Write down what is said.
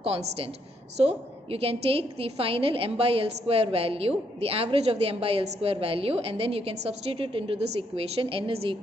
Constant. So you can take the final m by L square value, the average of the m by L square value, and then you can substitute into this equation n is equal.